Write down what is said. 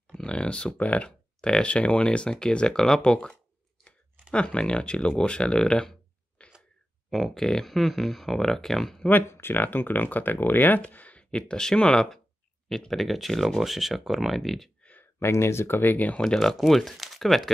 Nagyon szuper. Teljesen jól néznek ki ezek a lapok. Hát menj a csillogós előre. Oké, hova rakjam? Vagy csináltunk külön kategóriát. Itt a sima lap, itt pedig a csillogós, és akkor majd így megnézzük a végén, hogy alakult. Következő.